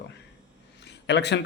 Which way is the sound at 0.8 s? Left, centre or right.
Left.